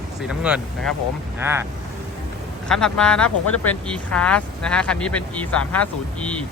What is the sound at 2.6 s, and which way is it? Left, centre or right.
Speech, centre.